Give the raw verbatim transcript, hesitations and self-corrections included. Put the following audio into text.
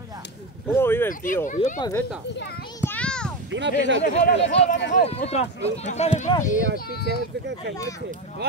¿Cómo vive el tío? Yo panceta. Una pizza. Otra. Detrás, detrás. Y al pinche.